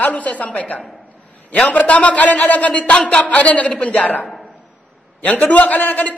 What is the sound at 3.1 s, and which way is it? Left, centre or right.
A woman's voice, left.